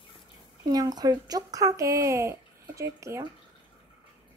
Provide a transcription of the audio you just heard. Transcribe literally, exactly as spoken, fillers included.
그냥 걸쭉하게 해줄게요.